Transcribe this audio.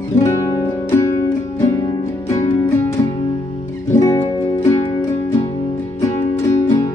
(no speech)